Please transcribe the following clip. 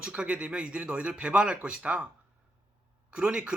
건축하게 되면 이들이 너희들 배반할 것이다. 그러니.